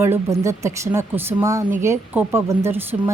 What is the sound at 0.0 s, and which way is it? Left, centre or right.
Speech, centre.